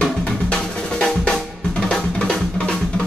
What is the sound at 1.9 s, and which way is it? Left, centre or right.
Music, centre.